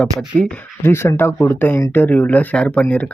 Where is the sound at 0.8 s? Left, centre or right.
Left.